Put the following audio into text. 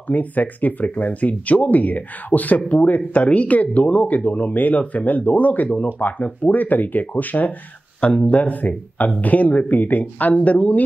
अपनी सेक्स की फ्रीक्वेंसी जो भी है उससे पूरे तरीके दोनों के दोनों, मेल और फीमेल दोनों के दोनों पार्टनर पूरे तरीके खुश हैं। अंदर से, अगेन रिपीटिंग, अंदरूनी।